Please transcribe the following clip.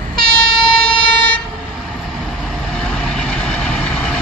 (no speech)